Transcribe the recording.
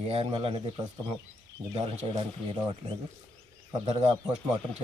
ఏ animal అనేది ప్రస్తుతం నిర్ధారణ చేయడానికి వీలవ్వట్లేదు. ఫర్దర్గా పోస్ట్ మార్టం.